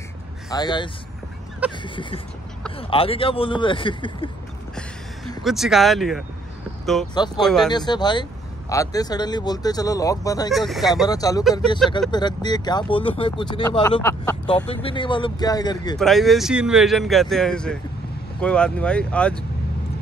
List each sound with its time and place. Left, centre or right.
0.5 s speech: centre
5.4 s speech: centre
7.4 s speech: centre
7.7 s speech: centre
10.5 s speech: centre
10.9 s speech: centre
14.5 s speech: centre
16.0 s speech: centre